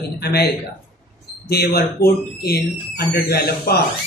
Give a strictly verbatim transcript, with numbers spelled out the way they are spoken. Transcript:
In America. They were put in underdeveloped parts.